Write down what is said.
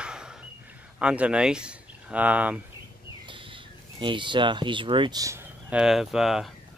Underneath, his roots have